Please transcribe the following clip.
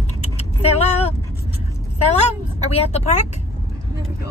Say hello. Say hello. Are we at the park? There we go.